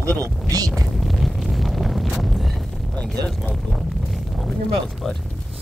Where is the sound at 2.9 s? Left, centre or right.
Left.